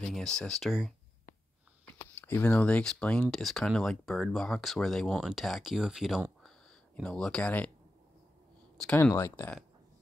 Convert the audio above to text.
His sister. Even though they explained it's kind of like Bird Box, where they won't attack you if you don't look at it. It's kind of like that.